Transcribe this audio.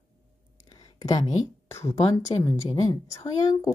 그 다음에 두 번째 문제는 서양꽃.